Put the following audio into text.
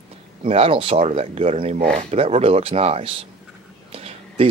I mean, I don't solder that good anymore, but that really looks nice.